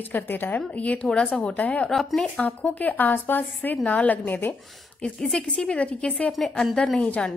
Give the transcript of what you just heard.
करते टाइम ये थोड़ा सा होता है और अपने आंखों के आसपास इसे ना लगने दें, इसे किसी भी तरीके से अपने अंदर नहीं जाने।